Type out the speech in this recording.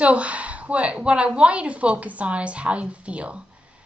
So what I want you to focus on is how you feel.